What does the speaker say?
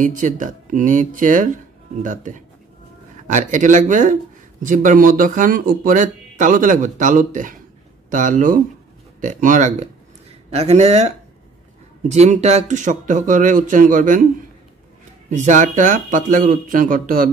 নিচের দাঁত, নিচের দাঁতে। আর এটা লাগবে জিহ্বার মধ্যখান উপরে তালুতে লাগবে, তালুতে, তালুতে, মনে রাখবেন। এখানে জিমটা একটু শক্ত করে উচ্চারণ করবেন, জাটা পাতলা করে উচ্চারণ করতে হবে।